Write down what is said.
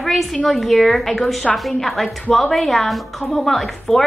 Every single year, I go shopping at like 12 a.m., come home at like 4